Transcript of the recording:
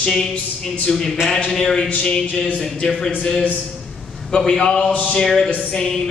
Shapes into imaginary changes and differences, but we all share the same.